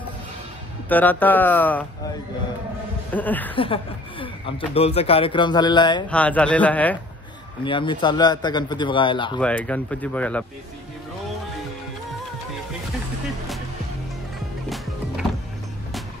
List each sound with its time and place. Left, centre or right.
0.8 s a man's voice: centre
3.1 s speech: centre
3.5 s speech: centre
6.0 s speech: centre
7.6 s a man's voice: centre
9.4 s speech: centre